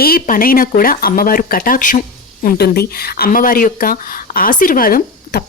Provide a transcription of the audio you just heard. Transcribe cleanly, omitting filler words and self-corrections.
ఏ పనైనా కూడా అమ్మవారు కటాక్షం ఉంటుంది, అమ్మవారి యొక్క ఆశీర్వాదం.